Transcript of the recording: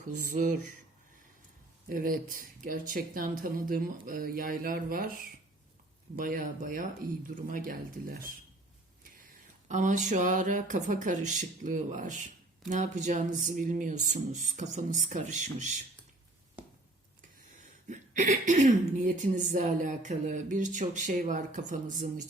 Huzur. Evet, gerçekten tanıdığım yaylar var. Baya baya iyi duruma geldiler. Ama şu ara kafa karışıklığı var. Ne yapacağınızı bilmiyorsunuz. Kafanız karışmış. Niyetinizle alakalı birçok şey var kafanızın.